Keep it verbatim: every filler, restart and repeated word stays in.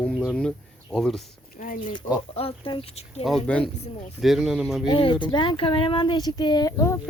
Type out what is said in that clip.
Tohumlarını alırız. Aynen. O alttan küçük gelen Al ben bizim olsun. Derin Hanım'a veriyorum. Evet, ben kameraman değişikliği. Hop.